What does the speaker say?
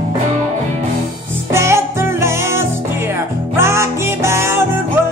Spent the last year Rocky Mountain.